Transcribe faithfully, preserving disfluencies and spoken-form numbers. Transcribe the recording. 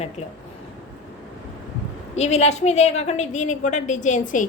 అట్లు ఇవి లక్ష్మీదేవి కాకుండా దీనికి కూడా డిజైన్స్.